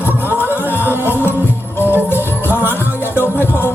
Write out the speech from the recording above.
ทหารเอายาดมให้พระองค์